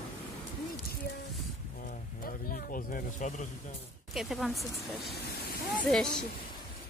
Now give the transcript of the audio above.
ნიჩიას. არ იყოს ნერე სხვა დროს ვითამაშ. კეთებ ამ სიცხეში. მზეში.